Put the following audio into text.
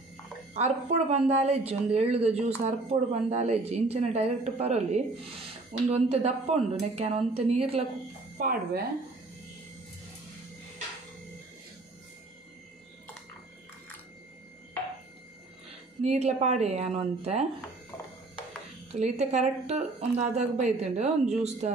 ಅರ್ಪೊಡು ಪಂದಾಲೆಜ್ಜಿ ಒಂದು ಎಳ್ಳುದ juice ಅರ್ಪೊಡು ಪಂದಾಲೆಜ್ಜಿ ಇಂಚನೆ direct ಪರೊಲಿ. ಒಂದು ಒಂತೆ ದಪ್ಪ ಉಂಡು ನೆಕ್ಕೆ ಒಂತೆ ನೀರ್ಲ ಪಾಡುವೆ. ನೀರ್ಲ ಪಾಡೆ ಯಾನು ಒಂತೆ ಇತ್ತೆ ಕರೆಕ್ಟ್ ಒಂದು ಆದಾಗ ಬೈದುಂಡು ಒಂದು ಜ್ಯೂಸ್ದ.